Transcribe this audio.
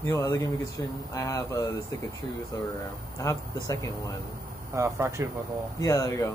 You know what other game we could stream? I have the Stick of Truth, or I have the second one. Fractured But Whole. Yeah, there you go.